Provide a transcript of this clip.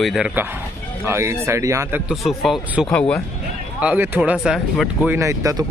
इधर का आगे साइड यहाँ तक तो सूखा हुआ है, आगे थोड़ा सा है बट कोई ना, इतना तो।